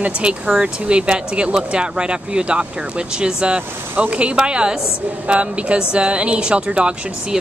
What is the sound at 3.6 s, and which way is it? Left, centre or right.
Speech, right.